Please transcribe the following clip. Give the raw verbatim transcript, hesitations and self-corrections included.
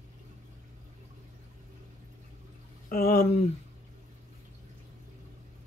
Um.